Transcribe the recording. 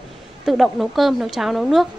Tự động nấu cơm, nấu cháo, nấu nước.